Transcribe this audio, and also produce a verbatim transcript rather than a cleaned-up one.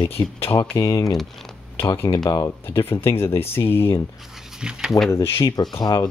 They keep talking and talking about the different things that they see and whether the sheep or clouds.